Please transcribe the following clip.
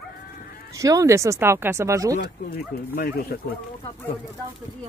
Și eu unde să stau ca să vă ajut? Acolo, mai jos acolo.